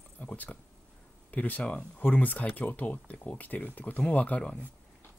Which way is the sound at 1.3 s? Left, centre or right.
Left.